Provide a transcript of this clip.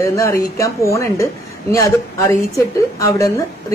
എന്ന് അറിയിക്കാൻ പോണുണ്ട്. ഇനി അത് അറിയിച്ചിട്ട് അവിടെ നിന്ന്.